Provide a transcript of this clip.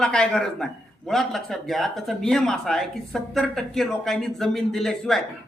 काय गरज नाही. मुळात लक्षात घ्या, त्याचा नियम असा आहे की 70% लोकांनी जमीन दिल्याशिवाय.